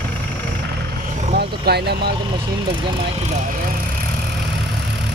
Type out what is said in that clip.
Mal tu kaina mal tu machine bak jam mai ti da re.